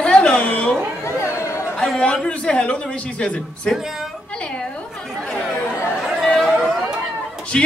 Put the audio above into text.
Hello. I want you to say hello the way she says it. Say hello. Hello. She